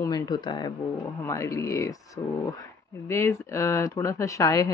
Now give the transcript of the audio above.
Moment होता है वो हमारे लिए। सो देर थोड़ा सा शाय है।